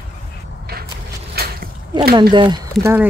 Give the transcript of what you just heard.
Ja będę dalej.